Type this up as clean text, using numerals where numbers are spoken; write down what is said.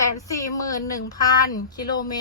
141,000 กิโลเม